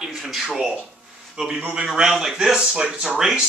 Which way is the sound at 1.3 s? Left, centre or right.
Centre.